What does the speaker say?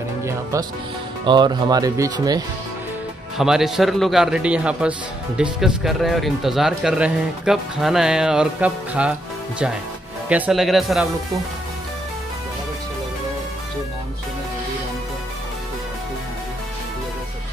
करेंगे यहाँ पर। और हमारे बीच में हमारे सर लोग ऑलरेडी यहाँ पर डिस्कस कर रहे हैं और इंतज़ार कर रहे हैं कब खाना है और कब खा जाए। कैसा लग रहा है सर आप लोग को? बहुत अच्छा लग रहा है। जो नाम सुना हल्दीराम का, आप तो जानते ही होंगे, इंडिया का सबसे।